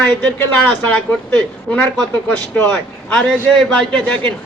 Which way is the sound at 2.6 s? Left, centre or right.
Centre.